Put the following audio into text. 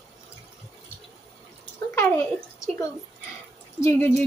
Look at it, it jiggles. Jiggle, jiggle.